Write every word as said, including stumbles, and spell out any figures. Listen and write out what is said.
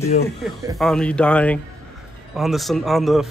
Video on me dying on the on the.